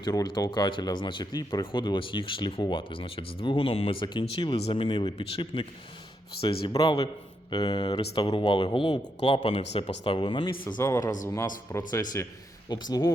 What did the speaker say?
Роль толкателя, значить, і приходилось їх шліфувати. Значить, з двигуном ми закінчили, замінили підшипник, все зібрали, реставрували головку, клапани, все поставили на місце. Зараз у нас в процесі обслуговування.